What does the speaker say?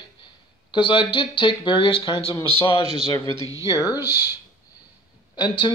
Because I did take various kinds of massages over the years, and to